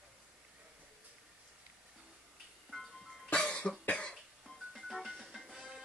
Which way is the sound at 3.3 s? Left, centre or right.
Left.